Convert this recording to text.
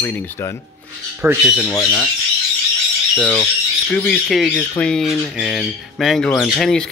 Cleaning's done, purchase and whatnot. So Scooby's cage is clean and Mango and Penny's